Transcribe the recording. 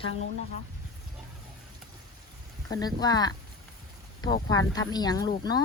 ทางนู้นนะคะ ก็นึกว่า พ่อควานทำอีหยังลูกเนาะ